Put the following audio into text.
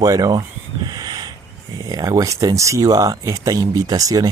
Bueno, hago extensiva esta invitación.